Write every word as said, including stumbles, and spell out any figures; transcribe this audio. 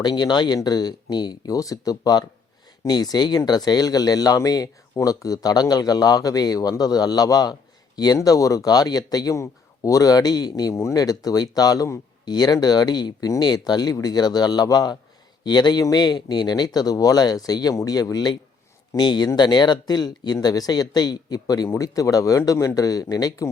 தொடங்கினாய் என்று நீ யோசித்துப்பார். நீ செய்கின்ற செயல்கள் எல்லாமே உனக்கு தடங்கல்களாகவே வந்தது அல்லவா? எந்த ஒரு காரியத்தையும் ஒரு அடி நீ முன்னெடுத்து வைத்தாலும் இரண்டு அடி பின்னே தள்ளி விடுகிறது அல்லவா? எதையுமே நீ நினைத்தது போல செய்ய முடியவில்லை. நீ இந்த நேரத்தில் இந்த விஷயத்தை இப்படி முடித்துவிட வேண்டும் என்று நினைக்கும்.